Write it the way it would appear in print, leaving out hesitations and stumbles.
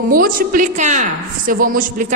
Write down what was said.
Multiplicar. Se eu vou multiplicar